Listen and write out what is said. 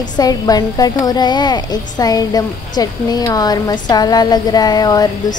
एक साइड बन कट हो रहा है, एक साइड चटनी और मसाला लग रहा है और।